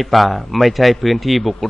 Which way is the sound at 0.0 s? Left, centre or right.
Centre.